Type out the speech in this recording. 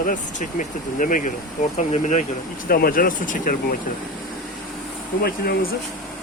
Kadar su çekmektedir neme göre, ortam nemine göre. İki damacana su çeker bu makine. Bu makinemizi